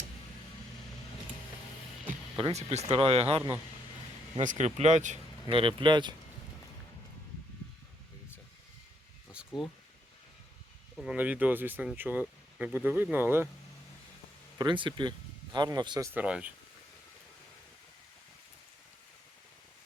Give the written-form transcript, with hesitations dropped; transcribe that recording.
В принципі, стирає гарно, не скриплять, не риплять. Дивіться на скло. Воно на відео, звісно, нічого не буде видно, але в принципі гарно все стирають.